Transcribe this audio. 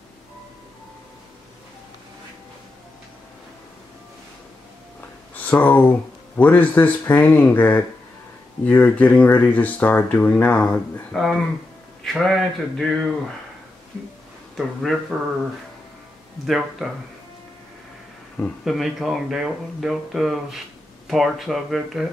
So, what is this painting that you're getting ready to start doing now? I'm trying to do the river delta, the Mekong Delta parts of it.